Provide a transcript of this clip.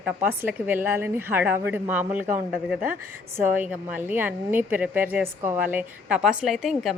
టపాసులకి వెళ్ళాలని హడావిడి మామూలుగా ఉండదు కదా. సో ఇక మళ్ళీ అన్నీ ప్రిపేర్ చేసుకోవాలి. టపాసులు అయితే ఇంకా.